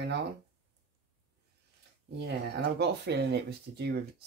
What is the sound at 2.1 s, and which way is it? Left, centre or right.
Speech, right.